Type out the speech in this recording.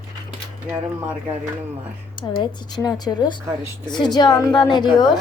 Yarım margarinim var. Evet, içine atıyoruz. Karıştırıyoruz. Eriyene Sıcağından eriyor. kadar.